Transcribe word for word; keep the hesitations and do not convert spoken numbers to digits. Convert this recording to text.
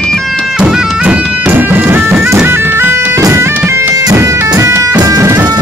(no speech)